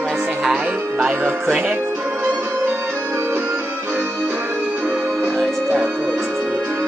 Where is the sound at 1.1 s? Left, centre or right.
Right.